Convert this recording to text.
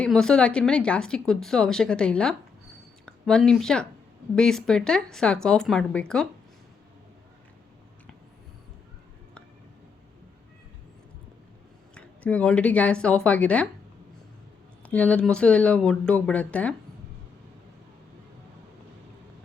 ಮೊಸರು ಹಾಕಿದ ಮೇಲೆ ಜಾಸ್ತಿ ಕುದಿಸೋ ಅವಶ್ಯಕತೆ ಇಲ್ಲ. 1 ನಿಮಿಷ ಬೇಯಿಸ್ಬಿಟ್ರೆ ಸಾಕು, ಆಫ್ ಮಾಡಬೇಕು. ಇವಾಗ already gas off ಆಗಿದೆ. ಇಲ್ಲಾಂದ್ರೆ ಮೊಸರೆಲ್ಲ ಒಡ್ಡೋಗ್ಬಿಡತ್ತೆ.